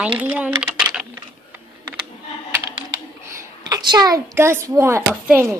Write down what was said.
Actually, I just want a finish.